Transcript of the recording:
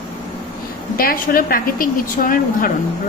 Dash হলো প্রাকৃতিক বিচ্ছুরণের উদাহরণ।